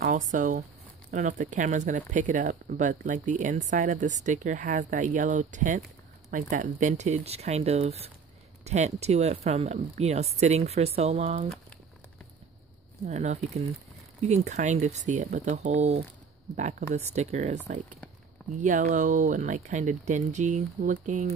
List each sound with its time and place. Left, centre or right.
0.0 s speech: right
13.0 s speech: right
18.6 s speech: right